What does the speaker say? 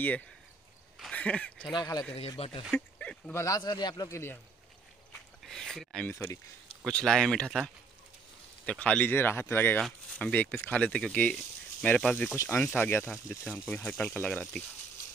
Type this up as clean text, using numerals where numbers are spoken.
ये चना खा लेते हैं, बटर बर्दाश्त कर लिया आप लोग के लिए। I am sorry, कुछ लाए मीठा था तो खा लीजिए, राहत लगेगा। हम भी एक पीस खा लेते क्योंकि मेरे पास भी कुछ अंश आ गया था जिससे हमको भी हल्का हल्का लग रहा था।